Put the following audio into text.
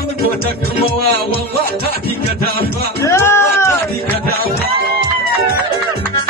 من بۆ دەکڕمەوە وەڵڵا قاتی کەتافە، وەڵڵا قاتی کەتافە.